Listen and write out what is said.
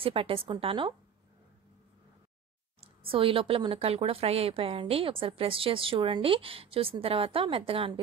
పట్టేసుకుంటాను. So ఈ లోపల మునక్కాయలు కూడా ఫ్రై అయిపోయాయండి. ఒకసారి ప్రెస్ చేసి చూడండి. చూసిన తర్వాత మెత్తగా అనిపిస్తుంది.